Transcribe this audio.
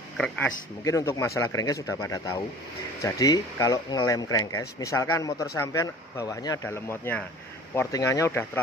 Krek as. Mungkin untuk masalah crankcase sudah pada tahu. Jadi kalau ngelem crankcase, misalkan motor sampean bawahnya ada lemotnya, portingannya udah terlalu